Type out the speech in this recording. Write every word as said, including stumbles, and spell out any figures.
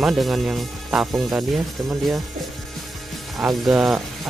Dengan yang Tafung tadi ya, cuma dia agak.